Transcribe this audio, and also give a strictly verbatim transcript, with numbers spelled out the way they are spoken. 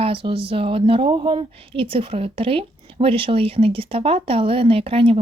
З однорогом і цифрою три. Вирішила їх не діставати, але на екрані ви